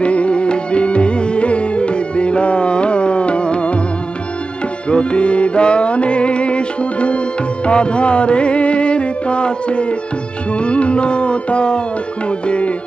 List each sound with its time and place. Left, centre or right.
0.0 s music: left
4.8 s music: left